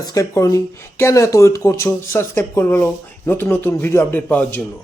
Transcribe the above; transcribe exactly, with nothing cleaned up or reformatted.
Subscribe করনি, কেন এত ওয়েট করছো? সাবস্ক্রাইব করে ফেলো নতুন নতুন ভিডিও আপডেট পাওয়ার জন্য।